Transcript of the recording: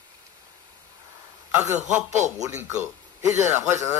啊，阁发布文告，彼阵啊发生。